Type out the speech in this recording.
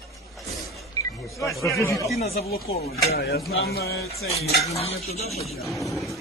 Дитина заблокована. Да, я знаю. Там цей. Може, мені туди підняти?